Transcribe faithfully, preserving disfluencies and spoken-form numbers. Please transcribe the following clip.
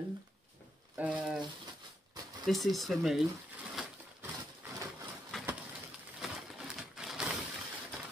Uh, this is for me.